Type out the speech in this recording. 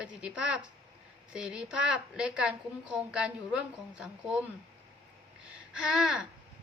ประสิทธิภาพ เสรีภาพ และการคุ้มครองการอยู่ร่วมของสังคม 5.